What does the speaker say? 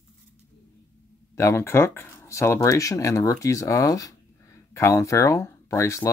Dalvin Cook, Celebration, and the rookies of Colin Farrell, Bryce Love.